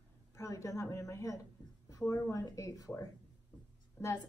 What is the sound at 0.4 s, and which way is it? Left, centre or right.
A woman's voice, left.